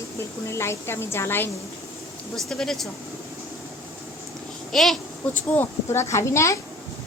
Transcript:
বেলকুনির লাইটটা আমি জ্বালাইনি, বুঝতে পেরেছো? এ পুচকু, তোরা খাবি না?